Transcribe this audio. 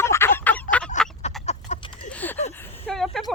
저 옆에.